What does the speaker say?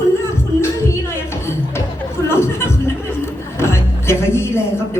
คุณหน้านี้เลยอะค่ะคุณลองหน้าคนนั้นเลย อะไร อย่าขยี้แรงครับเดี๋ยว